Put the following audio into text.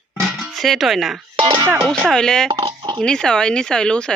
Set হয় না। উঁচা উঁচা হইলে নিচা হয়, নিচা হইলে উঁচা।